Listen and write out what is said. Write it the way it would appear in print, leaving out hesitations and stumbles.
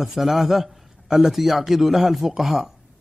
الثلاثة التي يعقد لها الفقهاء.